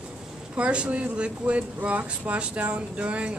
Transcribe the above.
Partially liquid rock splashed down during